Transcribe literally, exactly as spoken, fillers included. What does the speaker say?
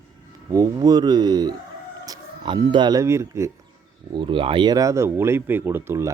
ஒவ்வொரு அந்த அளவிற்கு ஒரு அயராத உழைப்பை கொடுத்துள்ளார்.